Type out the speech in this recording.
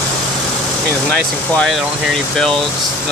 I mean, it's nice and quiet. I don't hear any belts.